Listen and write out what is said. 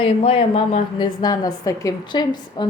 І моя мама не знана з таким чимсь.